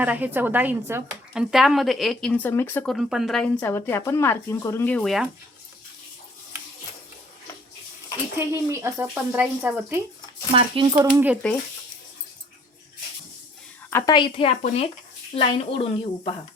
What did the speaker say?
आहे 14 इंच आणि त्यामध्ये 1 इंच मिक्स करून 15 इंचावरती आपण मार्किंग करून घेऊया. इथेही मी असं 15 इंचावरती मार्किंग करून घेते. आता इथे आपण एक लाईन ओढून घेऊ. पहा.